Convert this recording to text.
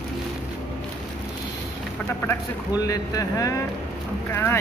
फटाफटक से खोल लेते हैं। कहाँ?